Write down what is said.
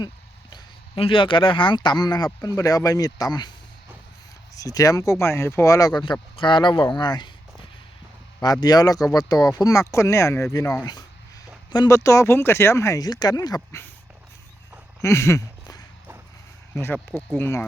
ลางเทื่อก็ได้หางตำนะครับ มันบ่ได้เอาใบมีดตำ สิแถมกกไม้ให้พ่อลาวก่อนครับ ค่าลาวเว้าง่าย บาทเดียวลาวก็บ่ต่อ ผมมักคนแนวนี้พี่น้อง เพิ่นบ่ต่อผมก็แถมให้คือกันครับ นี่ครับ กกกุ่งน้อย